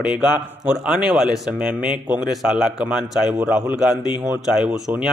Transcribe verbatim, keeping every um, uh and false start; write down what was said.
पड़ेगा। और आने वाले समय में कांग्रेस आला कमान, चाहे वो राहुल गांधी हो, चाहे वो सोनिया।